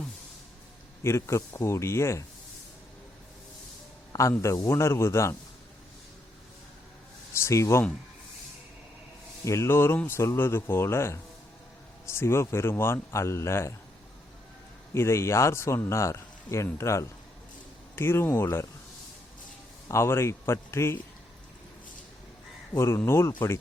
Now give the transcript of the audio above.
இருக்கக்கூடிய அந்த உணர்வுதான் சிவம். எல்லோரும் சொல்வது போல சிவபெருமான் அல்ல. இதை யார் சொன்னார் என்றால் திருமூலர். அவரை பற்றி ஒரு நூல்.